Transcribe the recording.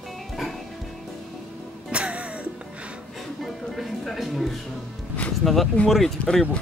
Надо уморить рибу.